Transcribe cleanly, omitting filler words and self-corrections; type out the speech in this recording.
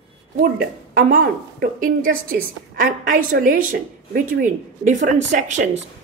would amount to injustice and isolation between different sections.